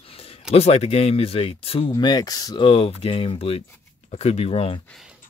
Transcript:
Looks like the game is a 2 max of game, but I could be wrong.